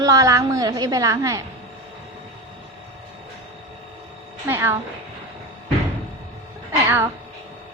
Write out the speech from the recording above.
รอล้างมือเดี๋ยวพี่ไปล้างให้ ไม่เอา ไม่เอา